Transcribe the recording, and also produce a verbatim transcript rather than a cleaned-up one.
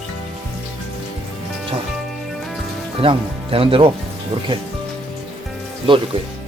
자, 그냥 되는 대로 이렇게 넣어줄 거예요.